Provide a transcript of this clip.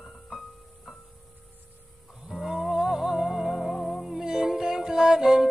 Komm in den kleinen.